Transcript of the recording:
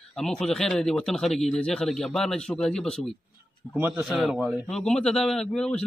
موږ خو خیر دی وطن خلک یې، دی ځای خلک یې، بهر نه چې څوک راځي بس وي. حکومت ته څه ویل غواړي؟ نو حکومت ته دا ویل.